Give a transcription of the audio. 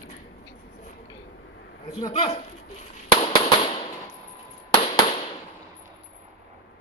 Parece atrás.